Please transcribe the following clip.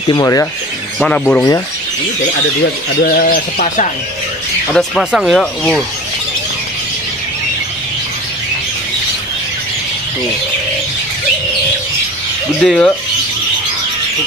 Timur ya. Mana burungnya? Ini ada dua, ada sepasang. Ada sepasang ya. Wuh. Tuh. Gede ya.